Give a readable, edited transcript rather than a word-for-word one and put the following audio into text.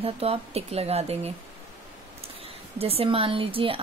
था तो आप टिक लगा देंगे। जैसे मान लीजिए।